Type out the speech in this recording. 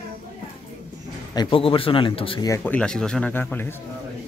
Hay poco personal entonces. ¿Y la situación acá cuál es?